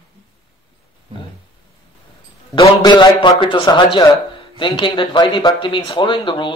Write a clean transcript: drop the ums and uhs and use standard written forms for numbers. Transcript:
Don't be like Prakrita Sahaja, thinking that Vaidhi Bhakti means following the rules.